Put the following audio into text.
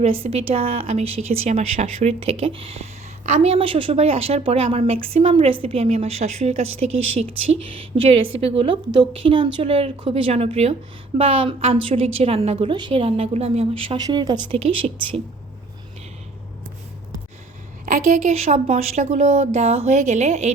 রেসিপিটা আমি শিখেছি আমার শাশুড়ির থেকে। আমি আমার শ্বশুরবাড়ি আসার পরে আমার ম্যাক্সিমাম রেসিপি আমি আমার শাশুড়ির কাছ থেকেই শিখছি। যে রেসিপিগুলো দক্ষিণাঞ্চলের খুবই জনপ্রিয় বা আঞ্চলিক যে রান্নাগুলো, সেই রান্নাগুলো আমি আমার শাশুড়ির কাছ থেকেই শিখছি। একে একে সব মশলাগুলো দেওয়া হয়ে গেলে এই